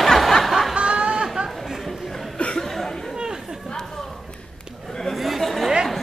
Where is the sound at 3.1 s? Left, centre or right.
Centre.